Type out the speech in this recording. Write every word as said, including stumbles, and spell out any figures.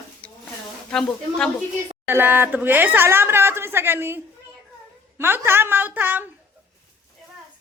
थांबो थांबो. चला आता बघूया. ए, लांब राहा तुम्ही सगळ्यांनी. माऊ थांब, माऊ थांब.